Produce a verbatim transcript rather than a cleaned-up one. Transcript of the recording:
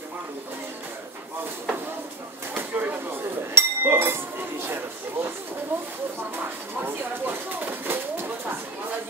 Команду выполняет правила. Боксеры готовы. Бокс! Еще раз. Максим, работай. Вот так. Молодец.